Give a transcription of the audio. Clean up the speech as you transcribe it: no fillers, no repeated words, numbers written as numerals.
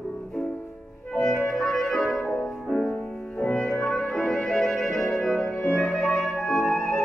(no speech)